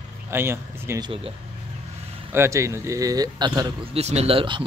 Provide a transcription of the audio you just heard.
آئیاں، اس کی نہیں چھوڑ گیا۔ اچھا، چاہیے نا جی، اتھا رکھو۔ بسم اللہ الرحمن۔